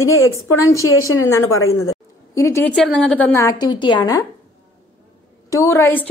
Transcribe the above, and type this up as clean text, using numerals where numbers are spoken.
ഇതിനെ എക്സ്പൊണൻഷിയേഷൻ എന്നാണ് പറയുന്നത്. ഇനി ടീച്ചർ നിങ്ങൾക്ക് തന്ന ആക്ടിവിറ്റിയാണ് 2 raised.